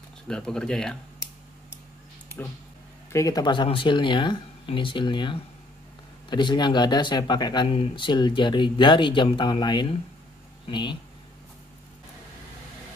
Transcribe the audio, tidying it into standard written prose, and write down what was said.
Sudah bekerja ya. Duh. Oke, kita pasang sealnya. Ini sealnya. Tadi sealnya nggak ada, saya pakaikan seal dari jam tangan lain. Ini.